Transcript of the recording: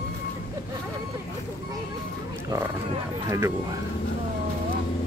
ก็ให้ดู